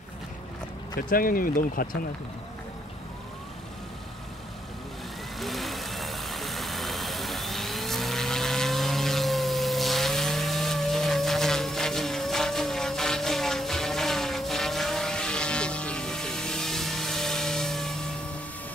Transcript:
재창 형님이 너무 과찬하시네.